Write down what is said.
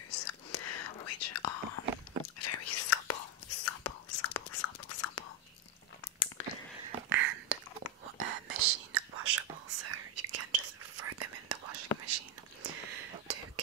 Which are very supple, supple, supple, supple, supple, and machine washable, so you can just throw them in the washing machine to.